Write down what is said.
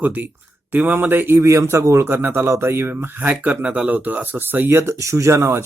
होती, तेव्हामध्ये EVMचा घोळ करण्यात आला होता, EVM hack करण्यात आलं होतं, असं सय्यद शुजा नावाच्या.